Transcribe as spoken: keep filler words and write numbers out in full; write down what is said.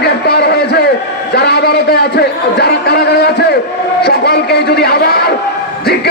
গ্রেফতার হয়েছে, যারা আদালতে আছে, যারা কারাগারে আছে, সকলকে যদি আবার।